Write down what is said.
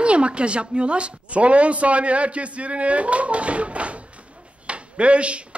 Niye makyaj yapmıyorlar? Son 10 saniye, herkes yerine. 5.